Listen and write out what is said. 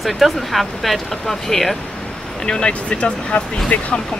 So it doesn't have the bed above here, and you'll notice it doesn't have the big hump on